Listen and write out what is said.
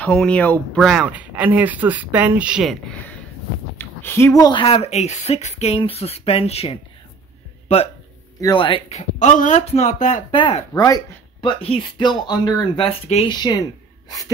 Antonio Brown and his suspension. He will have a 6-game suspension. But you're like, oh, that's not that bad, right? But he's still under investigation.